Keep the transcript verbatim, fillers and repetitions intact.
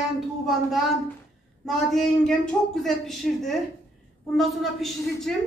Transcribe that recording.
Tuğba'mdan. Nadiye yengem çok güzel pişirdi. Bundan sonra pişireceğim.